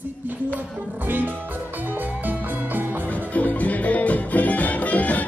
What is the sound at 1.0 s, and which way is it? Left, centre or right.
Music, right.